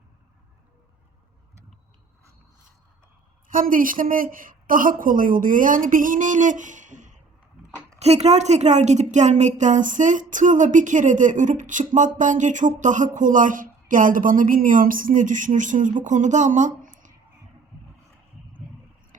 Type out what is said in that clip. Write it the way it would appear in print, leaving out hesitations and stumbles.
Hem de işleme daha kolay oluyor. Yani bir iğneyle tekrar tekrar gidip gelmektense tığla bir kere de örüp çıkmak bence çok daha kolay geldi bana. Bilmiyorum siz ne düşünürsünüz bu konuda ama.